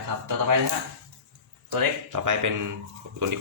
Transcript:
ครับตัวต่อไปนะฮะ ตัวเล็ก ต่อไปเป็นตัวนี้